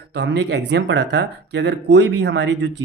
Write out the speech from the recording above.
तो हमने एक एग्जाम पढ़ा था कि अगर कोई भी हमारी जो